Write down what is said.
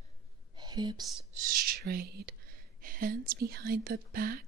Hips straight, hands behind the back.